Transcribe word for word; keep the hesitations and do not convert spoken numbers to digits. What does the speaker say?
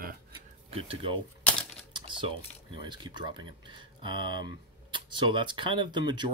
Good to go. So anyways, keep dropping it. Um, so that's kind of the majority.